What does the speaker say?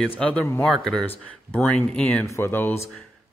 Other marketers bring in for those